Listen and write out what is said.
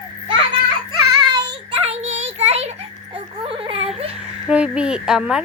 রুইবি আমার।